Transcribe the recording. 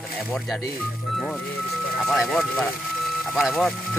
Ebor jadi. Apa ebor? Apa ebor?